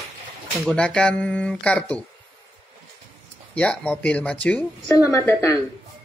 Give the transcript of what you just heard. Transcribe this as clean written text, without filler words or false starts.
Menggunakan kartu. Ya, mobil maju. Selamat datang.